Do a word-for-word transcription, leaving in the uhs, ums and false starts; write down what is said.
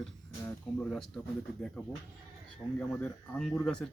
কমলার গাছটা আপনাদেরকে দেখাবো, সঙ্গে আমাদের আঙ্গুর গাছের।